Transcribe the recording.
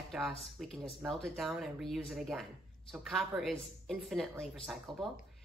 Us, we can just melt it down and reuse it again. So copper is infinitely recyclable.